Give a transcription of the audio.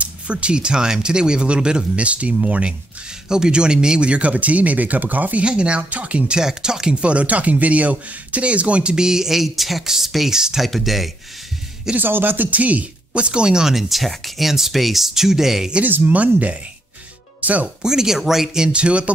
For tea time. Today we have a little bit of misty morning. Hope you're joining me with your cup of tea, maybe a cup of coffee, hanging out, talking tech, talking photo, talking video. Today is going to be a tech space type of day. It is all about the tea. What's going on in tech and space today? It is Monday. So we're going to get right into it. But